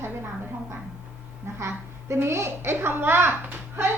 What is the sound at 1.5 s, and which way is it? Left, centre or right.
A woman's voice, right.